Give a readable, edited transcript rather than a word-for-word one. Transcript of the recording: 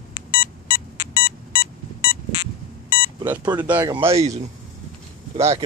But that's pretty dang amazing that I can.